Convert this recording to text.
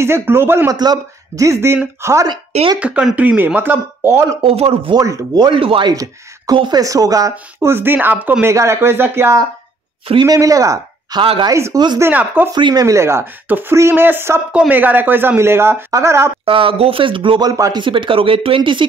Global मतलब जिस दिन हर एक कंट्री में, मतलब all over world, world wide GoFest होगा, उस दिन आपको मेगा रेक्वेजा क्या फ्री में मिलेगा? हाँ गाइज, उस दिन आपको फ्री में मिलेगा। तो फ्री में सबको मेगा रेक्वेजा मिलेगा। अगर आप GoFest global participate करोगे 26।